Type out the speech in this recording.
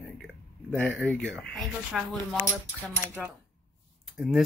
There you go. There you go. I ain't gonna try to hold them all up because I might drop them. And this.